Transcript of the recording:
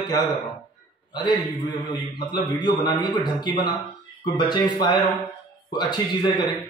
क्या कर रहा हूँ। अरे मतलब वीडियो बनानी है, कोई ढंग की बना, कोई बच्चे इंस्पायर हो, कोई अच्छी चीजें करें।